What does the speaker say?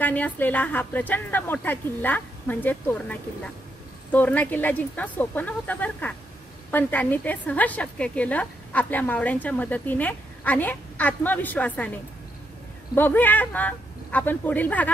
ठिकाणी असलेला हा प्रचंड मोठा किल्ला म्हणजे तोरणा किल्ला. तोरणा किल्ला जिंकणं सोपं नव्हतं बरं का, पण त्यांनी ते सहज शक्य केलं आपल्या मावळ्यांच्या मदतीने आणि आत्मविश्वासाने. बघूया मग आपण पुढील भागात.